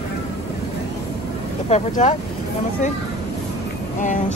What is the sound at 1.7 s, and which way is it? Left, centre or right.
Speech, centre.